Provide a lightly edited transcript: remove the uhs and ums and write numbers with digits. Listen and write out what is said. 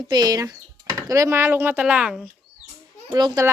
เปนะ ก็เลยมาลงมาตะล่าง ลงตะล่าง